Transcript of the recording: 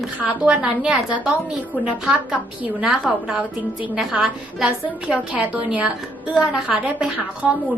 นค้าตัวนั้นเนี่ยจะต้องมีคุณภาพกับผิวหน้าของเราจริง ๆนะคะ แล้วซึ่งเพียวแคร์ตัวเนี้ยเอื้อนะคะ ได้ไปหาข้อมูล